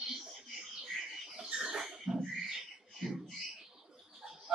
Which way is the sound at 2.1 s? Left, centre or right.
Centre.